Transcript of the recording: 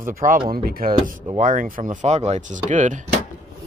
The problem because the wiring from the fog lights is good.